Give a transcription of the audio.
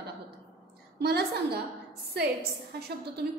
आहोत. मला सांगा, सेट्स हा शब्द तुम्ही